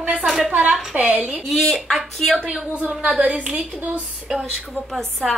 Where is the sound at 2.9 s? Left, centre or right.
Right.